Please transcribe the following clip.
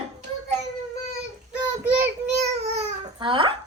Chocolate. हा.